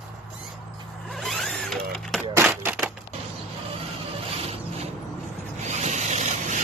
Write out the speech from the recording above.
Yeah.